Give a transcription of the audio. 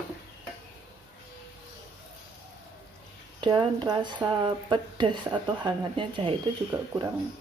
Dan rasa pedas atau hangatnya jahe itu juga kurang.